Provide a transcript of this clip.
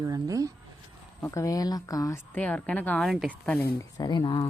చూడండి, ఒకవేళ కాస్తే ఎవరికైనా కావాలంటే ఇస్తాలేండి, సరేనా?